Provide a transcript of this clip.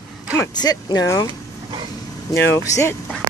Come on, sit. No. No, sit.